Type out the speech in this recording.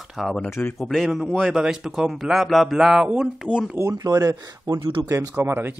Habe natürlich Probleme mit dem Urheberrecht bekommen, bla bla bla und, Leute. Und YouTube Gamescom hat da richtig